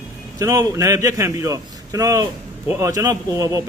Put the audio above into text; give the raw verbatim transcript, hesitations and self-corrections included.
ကျွန်တော်နာမည်ပျက်ခံပြီးတော့ကျွန်တော်ကျွန်တော်ဟိုပေါ့။